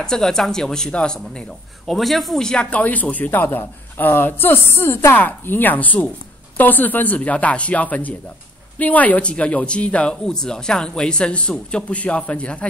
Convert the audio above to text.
这个章节我们学到了什么内容？我们先复习一下高一所学到的，这四大营养素都是分子比较大，需要分解的。另外有几个有机的物质哦，像维生素就不需要分解，它太。